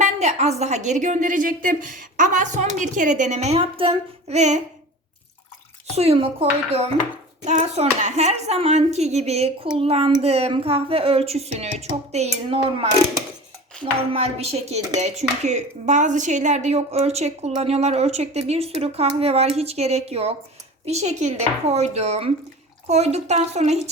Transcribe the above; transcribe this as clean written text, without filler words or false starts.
Ben de az daha geri gönderecektim. Ama son bir kere deneme yaptım ve suyumu koydum. Daha sonra her zamanki gibi kullandığım kahve ölçüsünü, çok değil, normal bir şekilde. Çünkü bazı şeylerde yok ölçek kullanıyorlar. Ölçekte bir sürü kahve var, hiç gerek yok. Bir şekilde koydum. Koyduktan sonra hiç